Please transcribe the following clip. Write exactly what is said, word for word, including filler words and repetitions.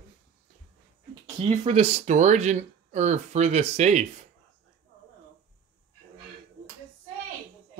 Key for the storage and or for the safe? Oh no. The safe.